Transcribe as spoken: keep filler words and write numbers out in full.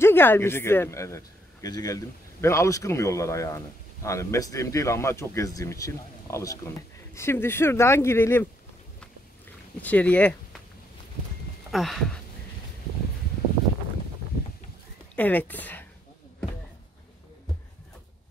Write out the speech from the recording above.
Gece gelmişsin. Gece geldim, evet. Gece geldim. Ben alışkınım yollara yani. Hani mesleğim değil ama çok gezdiğim için alışkınım. Şimdi şuradan girelim içeriye. Ah. Evet.